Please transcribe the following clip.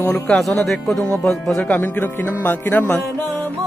Ngolukké ajoné dekko dung, bojeko amin kídém kinam mang.